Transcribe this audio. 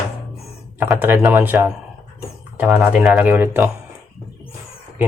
Naka-thread naman siya. Tsaka natin lalagay ulit to.